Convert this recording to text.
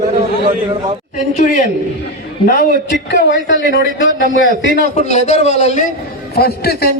Centurion ನಾವು ಚಿಕ್ಕ ವಯಸ್ಸಲ್ಲಿ ನೋಡಿದ್ದು. ನಮ್ಗೆ ಶ್ರೀನಿವಾಸಪುರ ಲೆದರ್ ಬಾಲ್ ಅಲ್ಲಿ ಫಸ್ಟ್.